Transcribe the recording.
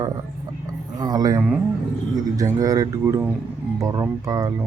ఆలయము. ఇది జంగారెడ్డిగూడెం బొర్రంపాలెం.